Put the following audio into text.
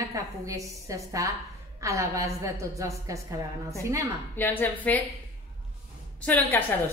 Que pogués estar a l'abast de tots els que es quedaven al cinema. Llavors hem fet Solo en Casa 2.